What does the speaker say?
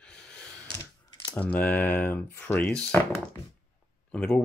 And then freeze. And they've all